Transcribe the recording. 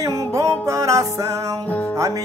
Um bom coração. A